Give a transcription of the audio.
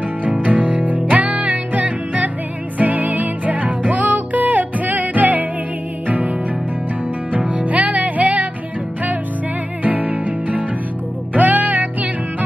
And I ain't done nothing since I woke up today. How the hell can a person go to work in the